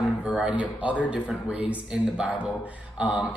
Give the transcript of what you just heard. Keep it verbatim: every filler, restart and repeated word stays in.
In a variety of other different ways in the Bible. Um,